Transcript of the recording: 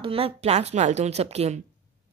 मैं प्लैंक्स बना लेता हूँ उन सबके।